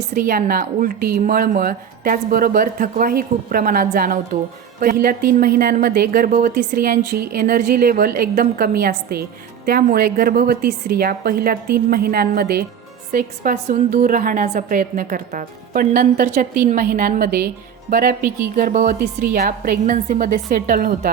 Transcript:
स्त्रियांना उलटी, मळमळ, त्याचबरोबर थकवाही खूप प्रमाणात जाणवतो. पहिल्या 3 महिन्यांमध्ये गर्भवती स्त्रियांची एनर्जी लेवल एकदम कमी असते. त्यामुळे गर्भवती स्त्रिया पहिल्या 3 महिन्यांमध्ये सेक्सपासून दूर राहण्याचा प्रयत्न करतात. पण नंतरच्या 3 महिन्यांमध्ये बऱ्यापैकी गर्भवती स्त्रिया प्रेग्नन्सीमध्ये सेटल होतात.